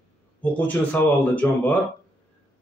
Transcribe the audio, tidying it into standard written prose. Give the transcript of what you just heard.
O'quvchini savolida jon bor.